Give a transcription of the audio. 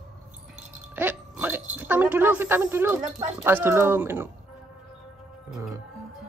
Vitamin dulu, vitamin dulu. Lepas dulu minum.